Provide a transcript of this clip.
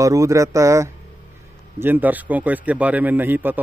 बारूद रहता है। जिन दर्शकों को इसके बारे में नहीं पता।